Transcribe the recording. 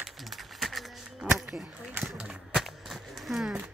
Okay.